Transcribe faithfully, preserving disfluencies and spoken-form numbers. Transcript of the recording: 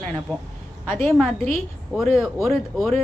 நினைப்போம். அதே மாதிரி ஒரு ஒரு ஒரு.